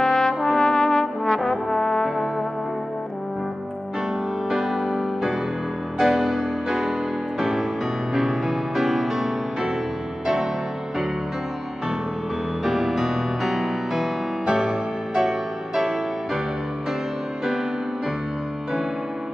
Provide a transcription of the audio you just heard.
(no speech)